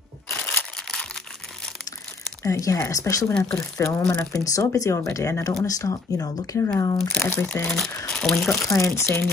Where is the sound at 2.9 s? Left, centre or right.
Left.